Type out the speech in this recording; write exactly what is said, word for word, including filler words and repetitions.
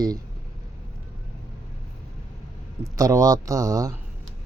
తర్వాత.